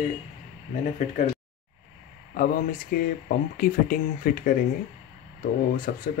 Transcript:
मैंने फिट कर। अब हम इसके पंप की फिटिंग फिट करेंगे। तो सबसे